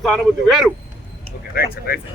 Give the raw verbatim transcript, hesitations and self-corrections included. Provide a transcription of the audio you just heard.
సానుభూతి వేరు.